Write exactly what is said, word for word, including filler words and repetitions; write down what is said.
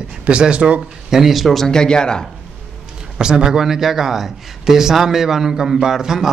पिछला श्लोक यानी श्लोक संख्या ग्यारह, उसमें भगवान ने क्या कहा है? तेषाम एव अनुकंपार्थम।